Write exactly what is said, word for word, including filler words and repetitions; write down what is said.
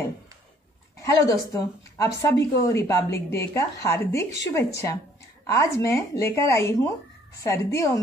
Hello दोस्तों, आप सभी को रिपब्लिक डे का हार्दिक शुभेच्छा। आज मैं लेकर आई हूँ सर्दियों।